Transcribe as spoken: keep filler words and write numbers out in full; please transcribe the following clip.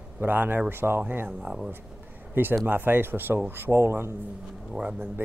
But I never saw him. I was, he said my face was so swollen where I'd been beat.